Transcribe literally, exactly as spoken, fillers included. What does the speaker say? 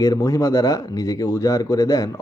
এর মহিমা দ্বারা নিজেকে উজাড় করে দেন।